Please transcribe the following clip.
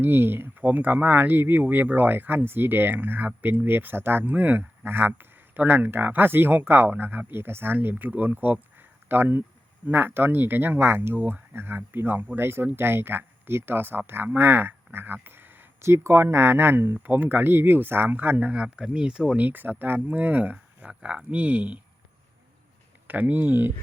นี่ผมก็มารีวิวเวฟ100คันสีแดงนะครับ เป็นเวฟสตาร์ทมือนะครับตอนนั้นก็ภาษี69นะครับ เอกสารเล่มจุดโอนครบ ณตอนนี้ก็ยังว่างอยู่นะครับ พี่น้องผู้ใดสนใจก็ติดต่อสอบถามมานะครับ คลิปก่อนหน้านั้นผมก็รีวิว3คันนะครับ ก็มีโซนิกสตาร์ทมือแล้วก็มี